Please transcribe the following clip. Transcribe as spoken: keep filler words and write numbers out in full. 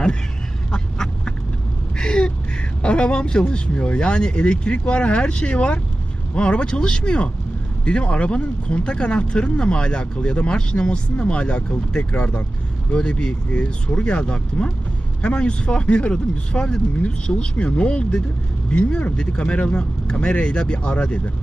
Arabam çalışmıyor. Yani elektrik var, her şey var. Ama araba çalışmıyor. Dedim arabanın kontak anahtarınla mı alakalı ya da marş dinamosunla mı alakalı tekrardan? Böyle bir e, soru geldi aklıma. Hemen Yusuf abiyi aradım. Yusuf abi dedim, minibüs çalışmıyor. Ne oldu dedi. Bilmiyorum dedi, kamerana, kamerayla bir ara dedi.